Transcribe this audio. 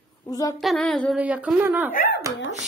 Uzaktan ha, öyle yakından ha. Abi ya.